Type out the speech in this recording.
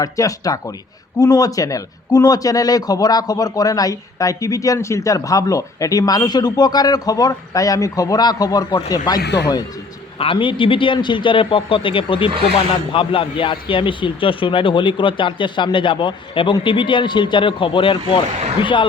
চেষ্টা করি। কোনো চ্যানেলে খবরাখবর করে নাই, তাই টিভিটেন শিলচর ভাবলো এটি মানুষের উপকারের খবর, তাই আমি খবরাখবর করতে বাধ্য হয়েছি। আমি টিভিটেন শিলচরের পক্ষ থেকে প্রদীপ কুমার নাথ ভাবলাম যে আজকে আমি শিলচর সোনাইড হলিক্রস চার্চের সামনে যাব এবং টিভিটেন শিলচরের খবরের পর বিশাল।